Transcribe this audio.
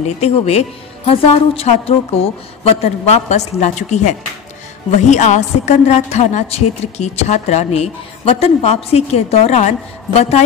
लेते हुए हजारों छात्रों को वतन वापस ला चुकी है। वहीं आज सिकंदरा थाना क्षेत्र की छात्रा ने वतन वापसी के दौरान बताया।